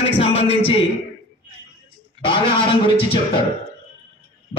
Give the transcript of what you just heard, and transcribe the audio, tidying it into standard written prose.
సంబంధించి భాగాహారం గురించి చెప్తాడు.